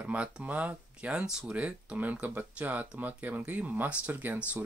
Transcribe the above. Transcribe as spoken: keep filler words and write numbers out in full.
परमात्मा ज्ञान सूर्य, तो मैं उनका बच्चा आत्मा क्या बन गई? मास्टर ज्ञान सूर्य।